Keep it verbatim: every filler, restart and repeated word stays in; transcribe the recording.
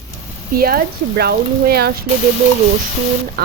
পেঁয়াজ ব্রাউন হয়ে আসলে দেব রসুন।